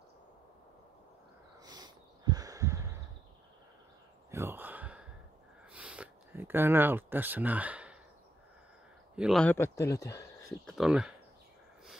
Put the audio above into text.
Joo. Eikä enää ollut tässä nää illan höpöttelyt ja sitten tonne.